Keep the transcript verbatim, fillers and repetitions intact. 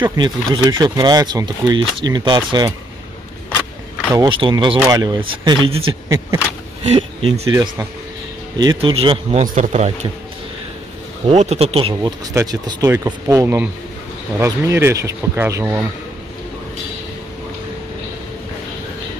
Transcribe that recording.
Мне этот грузовичок нравится, он такой есть имитация того, что он разваливается. Видите? Интересно. И тут же монстр траки. Вот это тоже, вот, кстати, эта стойка в полном размере. Сейчас покажем вам.